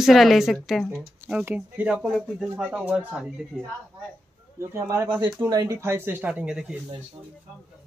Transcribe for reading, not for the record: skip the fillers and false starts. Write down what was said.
दूसरा ले सकते हैं। ओके। फिर आपको मैं कुछ दिखाता हूँ वर्क साड़ी, देखिए, जो कि हमारे पास 295 से स्टार्टिंग है। देखिए।